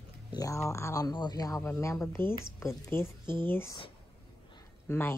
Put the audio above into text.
Y'all, I don't know if y'all remember this, but this is my